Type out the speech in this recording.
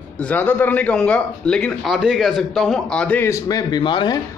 ज़्यादातर नहीं कहूँगा लेकिन आधे कह सकता हूँ, आधे इसमें बीमार हैं।